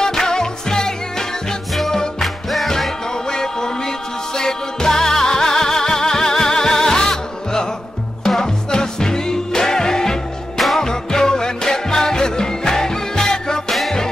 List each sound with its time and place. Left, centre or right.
0.0 s music: left
2.2 s music: centre
3.3 s music: left
13.7 s music: centre